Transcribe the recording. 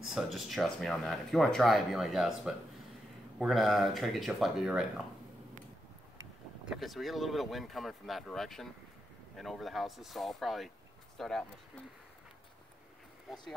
So just trust me on that. If you want to try it, be my guest, but we're gonna try to get you a flight video right now. Okay, so we get a little bit of wind coming from that direction and over the houses, so I'll probably start out in the street. We'll see.